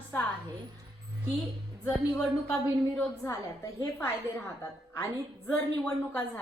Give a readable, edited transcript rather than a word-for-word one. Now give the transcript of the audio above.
असं आहे की जर निवडणुका बिनविरोध झाल्या तर हे फायदे राहतात आणि जर निवडणुका झाल्या.